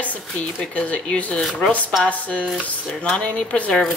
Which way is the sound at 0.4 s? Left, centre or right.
Centre.